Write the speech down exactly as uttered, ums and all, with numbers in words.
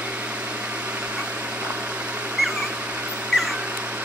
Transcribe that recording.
(no speech)